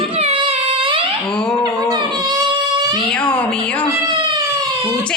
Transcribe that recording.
ഓ മിയോ മിയോ പൂച്ച.